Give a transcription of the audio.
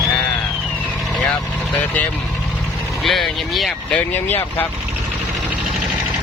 นี่ครับสเตอร์เต็ม เลื่อเงียบๆเดินเงียบๆครับ